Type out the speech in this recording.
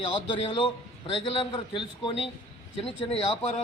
ఆధ్వర్యంలో ప్రజలందరూ తెలుసుకొని చిన్న చిన్న వ్యాపారాలు.